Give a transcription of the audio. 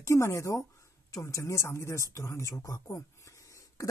듣기만 해도 좀 정리해서 암기될 수 있도록 하는 게 좋을 것 같고. 그